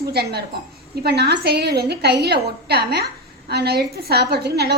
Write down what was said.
தன்மை இருக்கும். இப்போ நான் செய்கிறது வந்து கையில் ஒட்டாமல் நான் எடுத்து சாப்பிட்றதுக்கு நல்லா.